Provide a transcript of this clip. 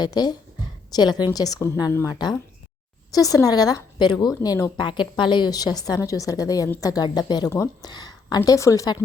అయితే చిలకరించేసుకుంటున్నాను అనమాట. చూస్తున్నారు కదా పెరుగు, నేను ప్యాకెట్ పాలే యూస్ చేస్తాను. చూసారు కదా ఎంత గడ్డ పెరుగు, అంటే ఫుల్ ఫ్యాట్.